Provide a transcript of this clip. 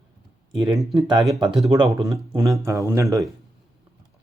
ఈ రెంటిని తాగే పద్ధతి కూడా ఒకటి ఉందండోయ్.